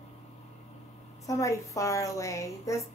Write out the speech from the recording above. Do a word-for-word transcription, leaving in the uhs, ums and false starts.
Somebody far away. That's